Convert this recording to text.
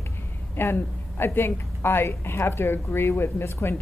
And I think I have to agree with Ms. Quinn.